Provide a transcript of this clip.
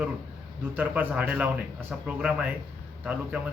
करून दुतर्फा झाडे लावणे असा प्रोग्राम आहे तालुक्यामध्ये.